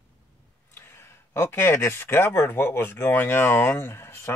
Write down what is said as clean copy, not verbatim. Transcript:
Okay, I discovered what was going on.